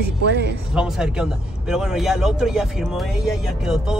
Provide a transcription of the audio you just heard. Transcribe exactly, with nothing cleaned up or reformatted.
Si puedes. Pues vamos a ver qué onda. Pero bueno, ya el otro ya firmó ella, ya quedó todo.